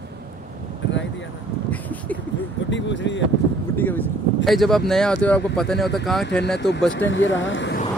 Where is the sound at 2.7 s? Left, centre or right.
Left.